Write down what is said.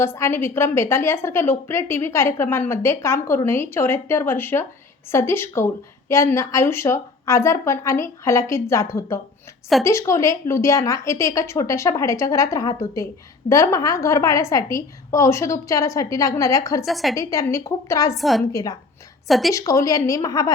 आणि विक्रम बेताल यासारख्या लोकप्रिय TV कार्यक्रमांमध्ये काम करूनही 74 वर्ष सतीश कौल यांना आयुष्य आजारपण आणि हलाखीत जात होतं. सतीश कौल हे लुधियाना येथे एका छोट्याशा भाड्याच्या घरात राहत होते. दरमहा घरभाड्यासाठी व औषधोपचारासाठी लागणाऱ्या खर्चासाठी त्यांनी खूप त्रास सहन केला. सतीश कौल यांनी महाभारत.